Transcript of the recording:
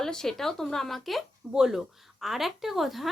সেটাও তোমরা আমাকে বলো। আর একটা কথা।